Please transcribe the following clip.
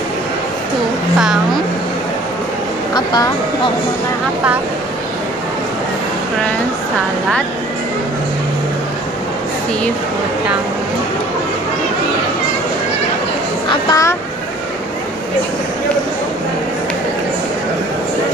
Tukang apa? Mau makan apa? Grand salad, seafood. Apa?